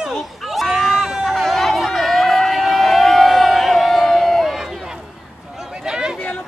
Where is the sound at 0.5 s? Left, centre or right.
Centre.